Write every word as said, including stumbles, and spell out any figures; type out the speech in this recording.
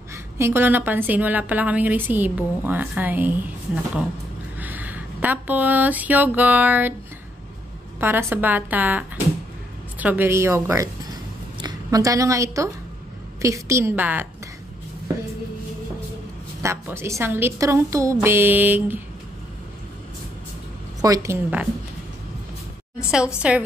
Ngayon ko lang napansin, wala pala kaming resibo. Ay, nako. Tapos, yogurt. Para sa bata. Strawberry yogurt. Magkano nga ito? fifteen baht. Tapos, isang litrong tubig. fourteen baht. Self-service.